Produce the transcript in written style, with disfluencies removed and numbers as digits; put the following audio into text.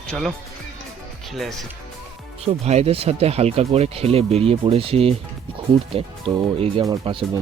চলো খেলে আসি। সো ভাইদের সাথে হালকা করে খেলে বেরিয়ে পড়েছি ঘুরতে। তো এই যে আমার পাশে।